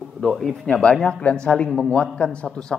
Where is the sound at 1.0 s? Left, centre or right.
Centre.